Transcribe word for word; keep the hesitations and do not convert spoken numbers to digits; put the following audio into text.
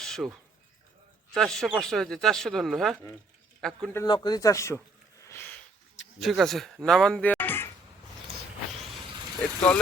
চারশো চারশো পাঁচশো হয়েছে, চারশো ধন্য। হ্যাঁ, এক কুইন্টাল ন কেজি চারশো। ঠিক আছে, নামান দিয়ে। তলে।